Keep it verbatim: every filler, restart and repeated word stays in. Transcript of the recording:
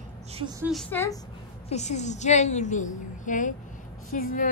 Tricky stuff, this is Jollibee, okay? She's